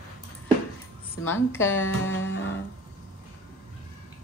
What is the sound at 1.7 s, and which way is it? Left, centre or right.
Music, left.